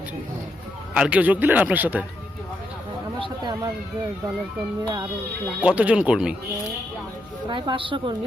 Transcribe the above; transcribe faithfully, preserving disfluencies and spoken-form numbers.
আর কেউ যোগ দিলেন আপনার সাথে? আমার সাথে আমার যে দলের কর্মীরা আরও। কতজন কর্মী? প্রায় পাঁচশো কর্মী।